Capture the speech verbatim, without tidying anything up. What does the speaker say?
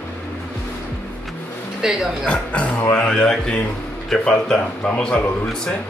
¿Qué te digo, amiga? Bueno, ya aquí, ¿qué falta? Vamos a lo dulce.